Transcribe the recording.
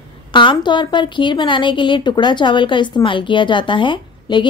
आमतौर पर खीर बनाने के लिए टुकड़ा चावल का इस्तेमाल किया जाता है, लेकिन